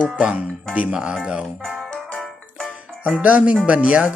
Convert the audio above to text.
Upang di maagaw. Ang daming banyaga.